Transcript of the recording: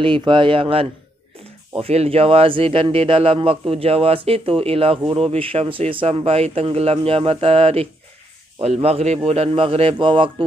Bayangan. Wa fil jawazi, dan di dalam waktu jawaz itu, ila ghurubi syamsi, sampai tenggelamnya matahari. Wal maghribu, dan maghrib, wa waktu.